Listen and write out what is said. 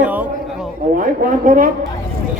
ถวายความเคารพ